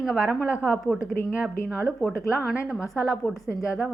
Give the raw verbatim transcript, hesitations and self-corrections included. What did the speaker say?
நீங்கள் வரமிளகா போட்டுக்கிறீங்க அப்படின்னாலும் போட்டுக்கலாம். ஆனால் இந்த மசாலா போட்டு செஞ்சால் தான்.